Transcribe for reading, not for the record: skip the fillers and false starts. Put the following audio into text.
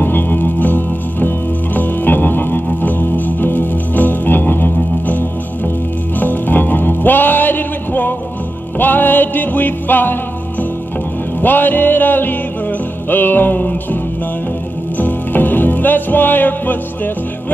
Why did we quarrel? Why did we fight? Why did I leave her alone tonight? That's why her footsteps.